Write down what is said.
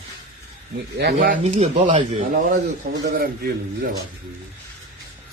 মুই একলা। মিশিয়ে দল হাইছে। তাহলে ওরা যে ক্ষমতা বেড়ান কি হলো, বুঝা পারছি।